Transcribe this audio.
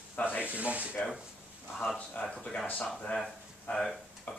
About 18 months ago, I had a couple of guys sat there.